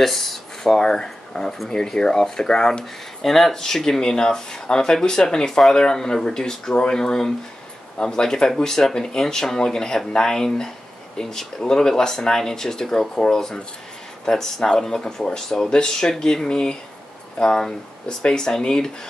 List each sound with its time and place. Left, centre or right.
0.0 s speech: centre
0.7 s speech: centre
3.2 s speech: centre